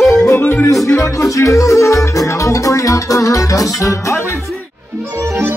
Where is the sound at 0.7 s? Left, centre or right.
Left.